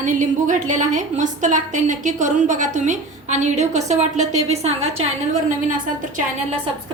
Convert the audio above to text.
आणि लिंबू घातलेला आहे. मस्त लागतंय, नक्की करून बघा तुम्ही. आणि व्हिडिओ कसं वाटलं ते बी सांगा. चॅनलवर नवीन असाल तर चॅनलला सबस्क्राईब.